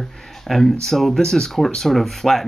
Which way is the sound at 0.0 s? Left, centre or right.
Centre.